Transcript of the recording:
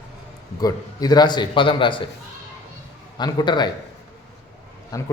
Good. ఇది రాసే, పదం రాసే అనుకుంటే రాయి. అనుకుంటే.